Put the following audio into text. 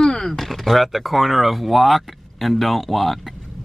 We're at the corner of walk and don't walk.